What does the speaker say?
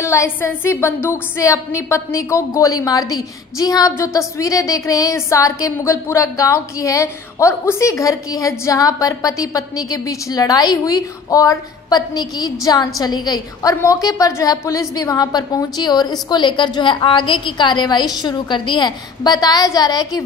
लाइसेंसी बंदूक से अपनी पत्नी को गोली मार दी। जी हां, आप जो तस्वीरें देख रहे हैं हिसार के मुगलपुरा गांव की है और उसी घर की है जहां पर पति पत्नी के बीच लड़ाई हुई और पत्नी की जान चली गई और मौके पर जो है पुलिस भी वहां पर पहुंची और इसको लेकर जो है आगे की कार्रवाई शुरू कर दी है। बताया जा रहा है कि